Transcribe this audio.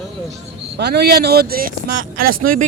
Paano yan? O, alas 9.